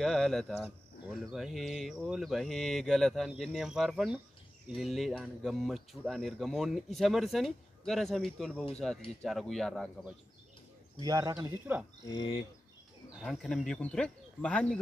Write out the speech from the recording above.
Galataan ol bahee, ol bahee galataan jenneen faarfannu, ililleedhaan gammachuudhaan ergamoonni isa marsanii gara samiitti ol bahuu isaati jechaadha guyyaa har'aan kabaju. Guyyaa har'aa kana jechuudha. Ee. Har'aan kanan beekun ture. Mahanni.